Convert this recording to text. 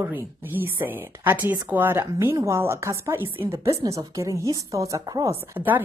He said. At his squad, meanwhile, Cassper is in the business of getting his thoughts across that